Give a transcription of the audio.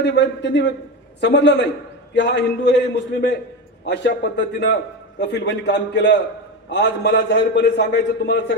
त्यांनी समजलं नाही की हा हिंदू आहे, मुस्लिम आहे. अशा पद्धतीनं कफीलभाईंनी काम केलं. आज मला जाहीरपणे सांगायचं तुम्हाला.